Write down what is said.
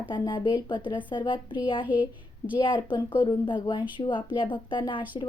भोलेनाथांना बेलपत्र सर्वात प्रिय आहे, जे अर्पण करून भगवान शिव आपल्या भक्तांना आशीर्वाद.